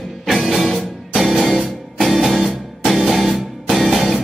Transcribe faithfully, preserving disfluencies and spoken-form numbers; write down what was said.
(no speech)